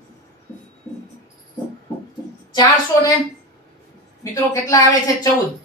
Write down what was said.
400 ને મિત્રો કેટલા આવે છે? 14.